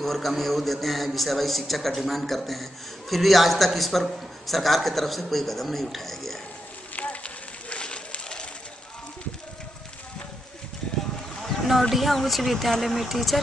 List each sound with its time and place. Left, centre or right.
0.0 s a man's voice: centre
7.0 s a sound: left
11.9 s a man's voice: centre